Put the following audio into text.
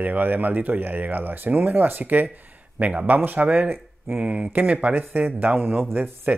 Llegado de maldito ya ha llegado a ese número, así que venga, vamos a ver qué me parece Dawn of the Z.